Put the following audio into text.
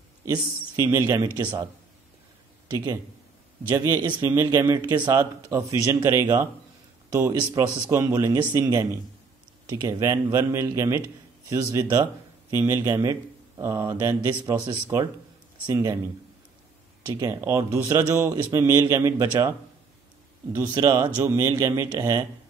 इस female gamete के साथ, ठीक है। जब ये इस फीमेल गैमेट के साथ फ्यूजन करेगा तो इस प्रोसेस को हम बोलेंगे सिनगैमी, ठीक है। When one male gamete fuse with the female gamete then this process called syngamy, ठीक है। और दूसरा जो इसमें मेल गैमेट बचा, दूसरा जो मेल गैमेट है।